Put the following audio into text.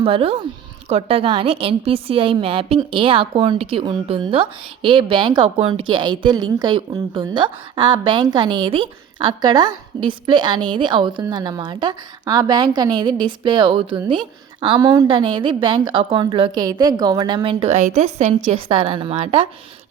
Number కొట్టగానే NPCI mapping ఏ అకౌంట్కి ఉంటుందో, ఏ బ్యాంక్ అకౌంట్కి అయితే లింక్ అయి ఉంటుందో ఆ బ్యాంక్ అనేది అక్కడ డిస్ప్లే అనేది అవుతుందన్నమాట. ఆ బ్యాంక్ అనేది డిస్ప్లే అవుతుంది. అమౌంట్ అనేది బ్యాంక్ అకౌంట్లోకి అయితే గవర్నమెంట్ అయితే సెండ్ చేస్తారన్నమాట.